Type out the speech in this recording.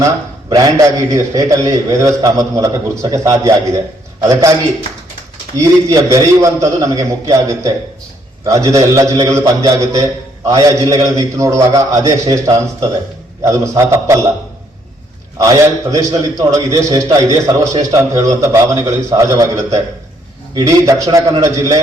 Brand ಆಗಿ ಇಡೀ state ಅಲ್ಲಿ ವೇದವ್ಯಾಸ್ ಕಾಮತ್ ಮೂಲಕ ಗುರುತಿಸೋಕೆ ಸಾಧ್ಯ ಆಗಿದೆ. ಅದಕ್ಕಾಗಿ ಈ ರೀತಿಯ ಬೆರೆಯುವಂಥದ್ದು ನಮಗೆ ಮುಖ್ಯ ಆಗುತ್ತೆ. ರಾಜ್ಯದ ಎಲ್ಲ ಜಿಲ್ಲೆಗಳಲ್ಲೂ ಪಂದ್ಯ ಆಗುತ್ತೆ. ಆಯಾ ಜಿಲ್ಲೆಗಳಲ್ಲಿ ನಿಂತು ನೋಡುವಾಗ ಅದೇ ಶ್ರೇಷ್ಠ ಅನಿಸ್ತದೆ. ಅದು ಸಹ ತಪ್ಪಲ್ಲ. ಆಯಾ ಪ್ರದೇಶದಲ್ಲಿ ನಿಂತು ನೋಡುವಾಗ ಇದೇ ಶ್ರೇಷ್ಠ, ಇದೇ ಸರ್ವಶ್ರೇಷ್ಠ ಅಂತ ಹೇಳುವಂತ ಭಾವನೆಗಳು ಸಹಜವಾಗಿರುತ್ತೆ. ಇಡೀ ದಕ್ಷಿಣ ಕನ್ನಡ ಜಿಲ್ಲೆ.